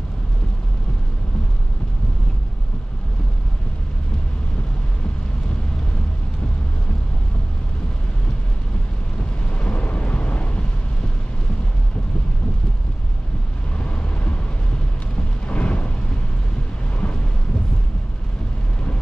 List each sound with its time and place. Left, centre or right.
9.5 s vehicle: left
13.7 s vehicle: left
15.4 s a sound: left
17.0 s thunder: left